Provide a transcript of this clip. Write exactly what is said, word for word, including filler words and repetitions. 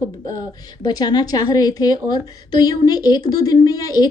को बचाना चाह रहे थे, और तो ये उन्हें एक दो दिन में या एक।